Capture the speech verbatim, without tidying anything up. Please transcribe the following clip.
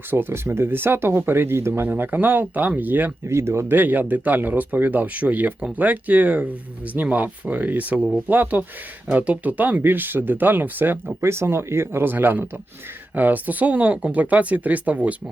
двісті вісімдесятого, перейдіть до мене на канал, там є відео, де я детально розповідав, що є в комплекті, знімав і силову плату, тобто там більш детально все описано і розглянуто. Стосовно комплектації триста восьмого.